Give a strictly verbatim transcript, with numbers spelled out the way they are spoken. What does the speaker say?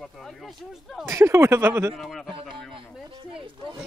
Ay, qué susto. Una buena zapata. Una buena zapata hormigón, no.